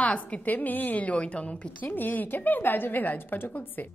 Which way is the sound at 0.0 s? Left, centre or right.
Left.